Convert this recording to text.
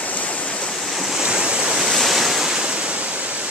(no speech)